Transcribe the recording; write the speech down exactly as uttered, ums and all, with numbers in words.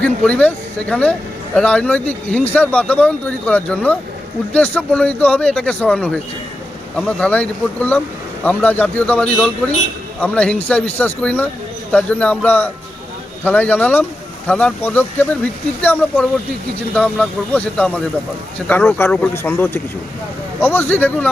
পরিবেশ, সেখানে রাজনৈতিক হিংসার বাতাবরণ তৈরি করার জন্য উদ্দেশ্য প্রণোদিতভাবে এটাকে সরানো হয়েছে। আমরা থানায় রিপোর্ট করলাম। আমরা জাতীয়তাবাদী দল করি, আমরা হিংসায় বিশ্বাস করি না। তার জন্য আমরা থানায় জানালাম। থানার পদক্ষেপের ভিত্তিতে আমরা পরবর্তী কী চিন্তাভাবনা করব সেটা আমাদের ব্যাপার, সেটা কারো কারোর উপর কি সন্দেহ হচ্ছে কিছু? অবশ্যই, দেখুন।